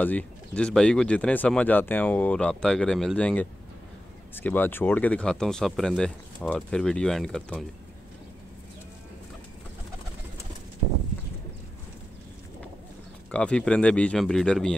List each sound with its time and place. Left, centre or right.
0.0 s speech: centre
13.3 s speech: centre